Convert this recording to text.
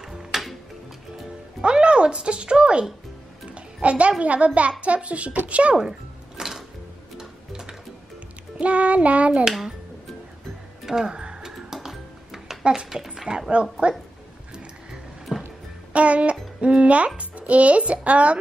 Oh no, it's destroyed. And then we have a bathtub so she could shower. La la la la. Ugh. Let's fix that real quick. And next is,